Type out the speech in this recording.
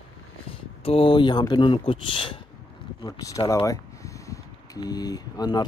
तो यहाँ पे उन्होंने कुछ नोटिस डाला हुआ है कि।